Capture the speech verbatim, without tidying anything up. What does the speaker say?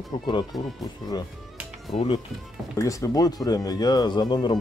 Прокуратура пусть уже рулит. Если будет время, я за номером.